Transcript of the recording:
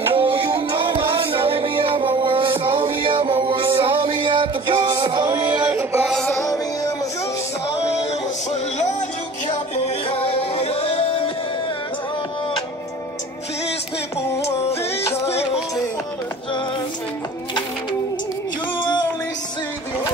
Know you know my name. Me at my worst, saw me at my worst, saw me at the bar, saw me at the bar, saw me in my saw me in my. But Lord, you kept on calling me. These people wanna judge me. You only see the.